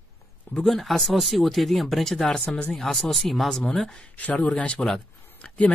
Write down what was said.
Bugun asosiy o'tadigan birinchi darsimizning asosiy mazmuni shularni o'rganish bo'ladi. Demak,